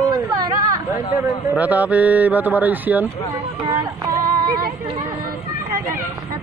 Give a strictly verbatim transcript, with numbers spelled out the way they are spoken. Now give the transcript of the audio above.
Kereta api batubara isian.